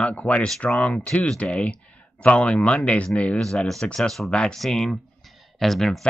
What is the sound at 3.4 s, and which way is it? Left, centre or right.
Speech, centre.